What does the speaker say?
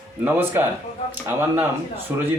নমস্কার, আমার নাম সুরজিৎ।